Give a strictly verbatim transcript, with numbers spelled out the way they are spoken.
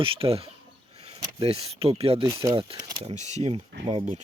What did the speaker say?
Почта десь сто п'ятдесят, там сім, мабуть.